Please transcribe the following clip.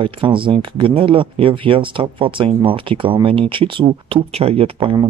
այդքան զենք գնելը, եւ հիասթափված էին մարդիկ ամեն ինչից ու Թուրքիայի հետ։